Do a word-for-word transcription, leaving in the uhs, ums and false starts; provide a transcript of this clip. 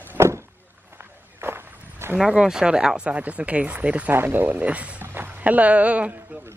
I'm not gonna show the outside just in case they decide to go with this. Hello.